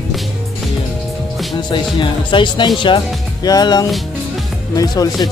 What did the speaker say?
Ayan. Ang size niya. Size 9 siya. Kaya lang may sole set.